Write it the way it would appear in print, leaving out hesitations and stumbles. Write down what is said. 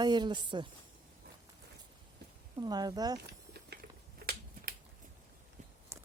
Hayırlısı. Bunlar da.